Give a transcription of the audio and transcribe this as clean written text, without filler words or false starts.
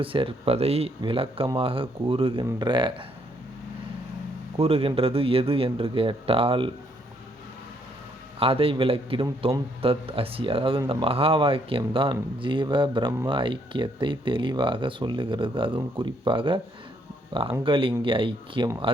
சேர்ப்பதை விளக்கமாக கூறுகின்றது எது என்று கேட்டால் அதை விளக்கிடும் தொம் தத் அசி. அதாவது இந்த மகா வாக்கியம்தான் ஜீவ பிரம்ம ஐக்கியத்தை தெளிவாக சொல்லுகிறது. அதுவும் குறிப்பாக அங்கலிங்க ஐக்கியம்.